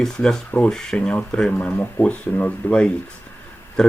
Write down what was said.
Після спрощення отримаємо косинус 2х.